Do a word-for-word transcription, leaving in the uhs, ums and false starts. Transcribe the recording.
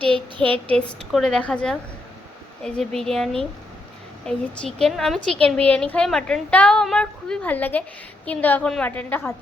খেয়ে টেস্ট করে দেখা যাক। এই যে বিরিয়ানি, এই যে চিকেন। আমি চিকেন বিরিয়ানি খাই, মাটনটাও আমার খুবই ভালো লাগে, কিন্তু এখন মাটনটা খাচ্ছি।